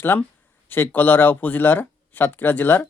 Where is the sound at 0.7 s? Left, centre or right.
Left.